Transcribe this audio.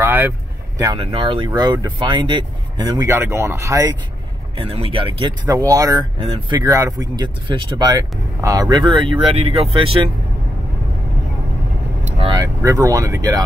Drive down a gnarly road to find it, and then we got to go on a hike, and then we got to get to the water, and then figure out if we can get the fish to bite. River, are you ready to go fishing? All right, River wanted to get out.